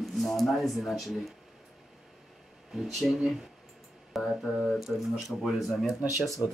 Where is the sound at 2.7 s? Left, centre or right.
Centre.